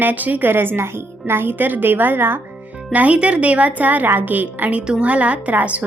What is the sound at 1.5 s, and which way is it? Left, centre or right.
Speech, right.